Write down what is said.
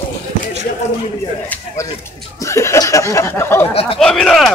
ও মিলন।